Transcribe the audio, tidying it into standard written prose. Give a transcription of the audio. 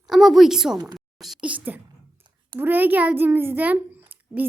Ama bu ikisi olmamış. İşte buraya geldiğimizde.